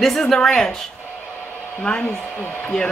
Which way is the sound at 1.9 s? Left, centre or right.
Centre.